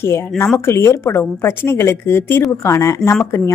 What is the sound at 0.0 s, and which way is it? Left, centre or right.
A woman's voice, left.